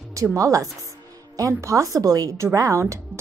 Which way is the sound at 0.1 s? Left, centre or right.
Right.